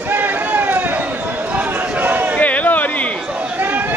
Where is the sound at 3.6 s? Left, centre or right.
Right.